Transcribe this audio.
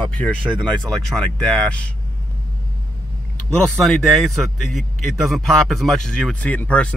Up here, show you the nice electronic dash. Little sunny day, so it doesn't pop as much as you would see it in person.